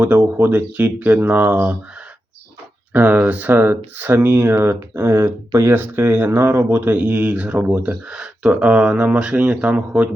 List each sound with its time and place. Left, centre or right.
0.0 s speech: right
2.9 s speech: right